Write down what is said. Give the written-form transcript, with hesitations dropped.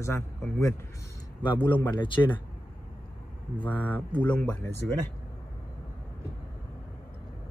Gian còn nguyên. Và bu lông bản lề trên này và bu lông bản lề dưới này.